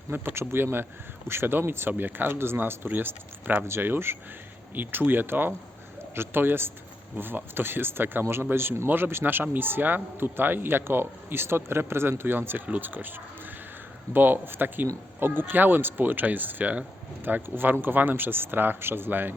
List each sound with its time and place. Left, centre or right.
0.1 s a man's voice: right